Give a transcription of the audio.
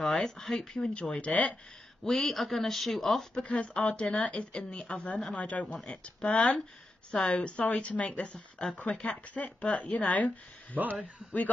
Guys, I hope you enjoyed it. We are going to shoot off because our dinner is in the oven and I don't want it to burn. So sorry to make this a quick exit, but you know. Bye. We got